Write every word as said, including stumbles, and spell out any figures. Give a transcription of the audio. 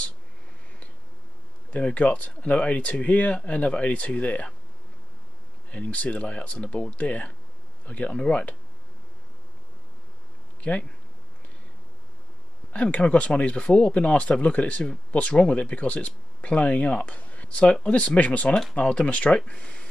Then we've got another eighty-two here, another eighty-two there. And you can see the layouts on the board there. I'll get on the right. Okay. I haven't come across one of these before. I've been asked to have a look at it, see what's wrong with it, because it's playing up. So oh, there's some measurements on it. I'll demonstrate.